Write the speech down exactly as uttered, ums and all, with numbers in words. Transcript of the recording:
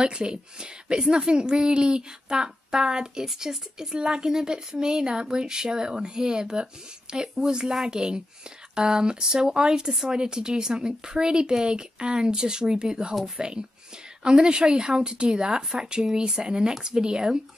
Likely. But it's nothing really that bad. It's just, it's lagging a bit for me. Now, it won't show it on here, but it was lagging. Um, so I've decided to do something pretty big and just reboot the whole thing. I'm gonna show you how to do that factory reset in the next video.